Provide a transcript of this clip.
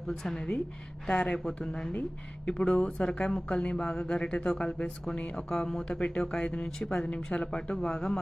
పులుసు అనేది తయారైపోతుందండి. ఇప్పుడు సొరకాయ ముక్కల్ని బాగా గరిటెతో కలిపేసుకొని ఒక మూత పెట్టి ఒక 5 నుంచి 10 నిమిషాల పాటు బాగా